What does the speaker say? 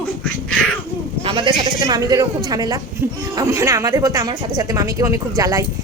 আমাদের সাথে সাথে মামিদেরও খুব ঝামেলা, মানে আমাদের বলতে আমার সাথে সাথে মামিকেও আমি খুব জ্বালাই।